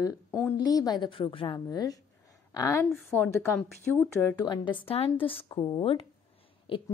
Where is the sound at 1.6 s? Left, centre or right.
Centre.